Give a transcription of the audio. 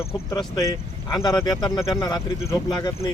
खूप त्रस्त आहे. अंधारात येताना त्यांना रात्रीची झोप लागत नाही.